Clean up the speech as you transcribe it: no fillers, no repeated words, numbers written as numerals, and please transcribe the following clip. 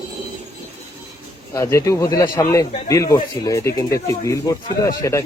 যেটি উপজেলার সামনে বিলবোর্ড ছিল, এটি কিন্তু একটি বিলবোর্ড ছিল, সেটা।